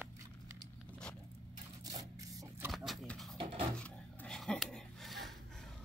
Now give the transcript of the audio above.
Okay.